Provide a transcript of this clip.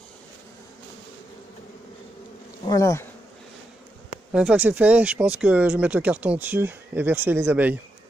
Voilà. Une fois que c'est fait, je pense que je vais mettre le carton dessus et verser les abeilles.